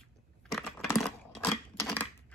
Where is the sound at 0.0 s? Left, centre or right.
Centre.